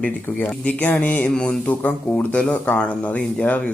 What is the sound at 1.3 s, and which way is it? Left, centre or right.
Speech, centre.